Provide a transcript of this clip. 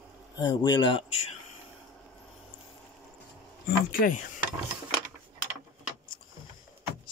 Wheel arch. Okay.